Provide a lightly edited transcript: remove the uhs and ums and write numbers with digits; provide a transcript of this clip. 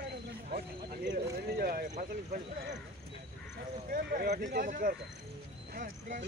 11 నుంచి 30 వరకు.